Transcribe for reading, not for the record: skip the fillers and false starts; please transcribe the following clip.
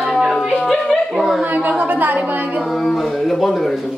Oh my God, सबै दारी बनाइदियो। ल बन्द गरेको।